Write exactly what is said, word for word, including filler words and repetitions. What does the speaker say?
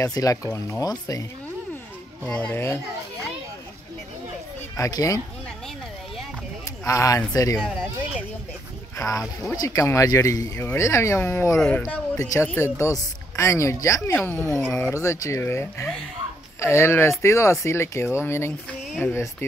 Así la conoce. Mm. Por él. Le dio un besito. ¿A quién? Una nena de allá que vino. Ah, ¿en serio? La abrazó y le dio un besito. Ah, puchica, Marjorie. Hola, mi amor. Te echaste dos años ya, mi amor. Se chive. El vestido así le quedó, miren. Sí. El vestido.